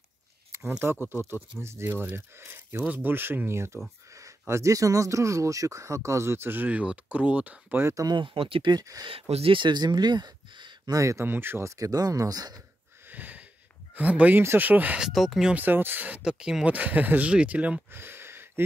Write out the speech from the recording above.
Вот так вот, вот тут мы сделали. И ос больше нету. А здесь у нас дружочек, оказывается, живет. Крот. Поэтому вот теперь вот здесь в земле, на этом участке, да, у нас. Боимся, что столкнемся вот с таким вот жителем.